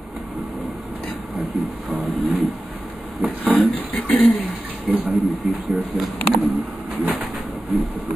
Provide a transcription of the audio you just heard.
Package card.